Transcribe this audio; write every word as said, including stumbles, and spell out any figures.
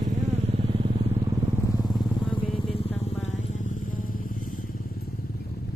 Ayan. Mga binibintang bayan, guys.